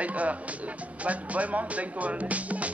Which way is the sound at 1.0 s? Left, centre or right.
Right.